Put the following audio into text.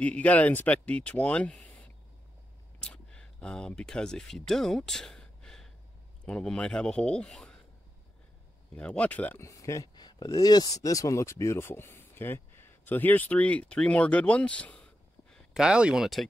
You got to inspect each one, because if you don't, one of them might have a hole. You got to watch for that, okay? But this one looks beautiful, okay? So here's three more good ones. Kyle, you want to take